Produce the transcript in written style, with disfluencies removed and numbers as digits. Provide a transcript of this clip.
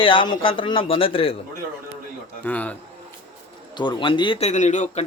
ಯಾವ ಮುಖಾಂತರ ಬಂದೈತ್ರಿ ಇದು. ಹಾಂ, ತೋರಿ ಒಂದು ಈಟ್ ಇದನ್ನ ಹಿಡಿಯೋ.